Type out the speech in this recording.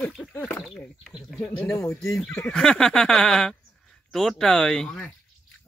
Nó màu chim. Chúa trời.